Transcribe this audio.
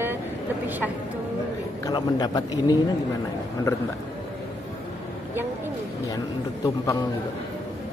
Lebih syahdu. Kalau mendapat ini gimana menurut Mbak? Yang ini? Ya, menurut tumpeng gitu.